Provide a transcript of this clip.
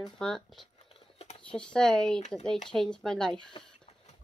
In fact, to say that they changed my life.